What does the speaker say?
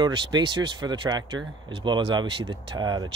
Order spacers for the tractor, as well as obviously the